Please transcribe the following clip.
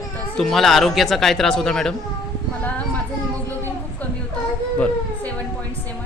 तुम्हाला आरोग्याचा काय त्रास होता मॅडम? मला माझं हिमोग्लोबिन खूप कमी होतं. 7.7.